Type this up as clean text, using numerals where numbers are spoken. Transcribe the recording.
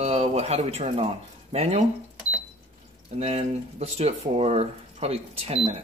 How do we turn it on? Manual. And then let's do it for probably 10 minutes.